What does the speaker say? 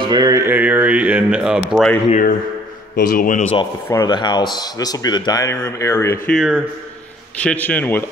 Very airy and bright here. Those are the windows off the front of the house. This will be the dining room area here. Kitchen with